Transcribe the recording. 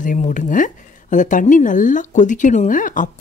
அதை மூடுங்க. அந்த தண்ணி நல்லா கொதிக்கணுங்க.